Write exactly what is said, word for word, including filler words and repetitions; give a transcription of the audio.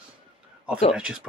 I think that's just.